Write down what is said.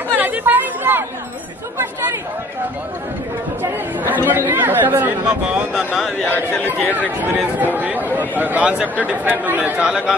Cinema బాగుందన్న. ఇది actually theatre experience movie. Concept different ఉంది చాలా.